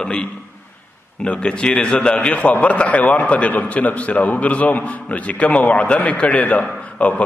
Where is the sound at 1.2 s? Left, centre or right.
Left.